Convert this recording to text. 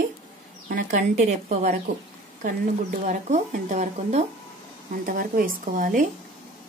మన కంటి రెప్ప వరకు, కన్ను గుడ్డు వరకు ఎంతవరకు ఉందో అంతవరకు వేసుకోవాలి.